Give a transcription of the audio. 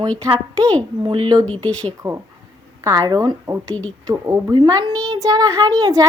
থাকতে মূল্য দিতে শেখো, কারণ অতিরিক্ত অভিমান নিয়ে যারা হারিয়ে যায়।